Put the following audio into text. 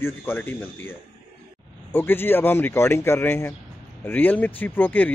Video की quality मिलती है। ओके जी, अब हम रिकॉर्डिंग कर रहे हैं। Realme 3 Pro के।